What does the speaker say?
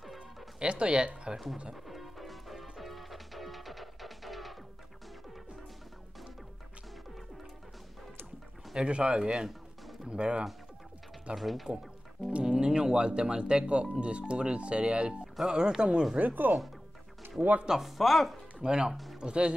Esto ya... A ver cómo sabe. Esto sabe bien. Verga. Está rico. Un niño guatemalteco descubre el cereal. Pero eso está muy rico. What the fuck. Bueno, ustedes.